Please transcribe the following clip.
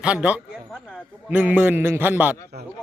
พันเนาะ11,000 บาท ครับ